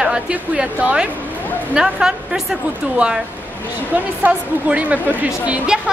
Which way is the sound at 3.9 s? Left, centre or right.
Centre.